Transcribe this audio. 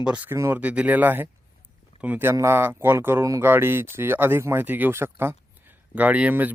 Number स्क्रीनवरती दिलेला आहे, तुम्ही त्यांना कॉल करून गाडीची अधिक माहिती घेऊ शकता. गाडी MH.